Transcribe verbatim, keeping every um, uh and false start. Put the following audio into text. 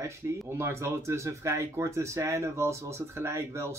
Ashley. Ondanks dat het dus een vrij korte scène was, was het gelijk wel.